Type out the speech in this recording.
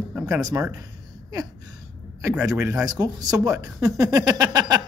I'm kind of smart. Yeah, I graduated high school, so what?